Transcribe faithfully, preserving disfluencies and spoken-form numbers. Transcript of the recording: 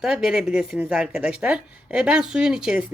da verebilirsiniz arkadaşlar. Ben suyun içerisine